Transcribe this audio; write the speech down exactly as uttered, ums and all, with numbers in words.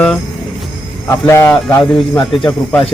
आपल्या गावदेवी मातेच्या कृपा.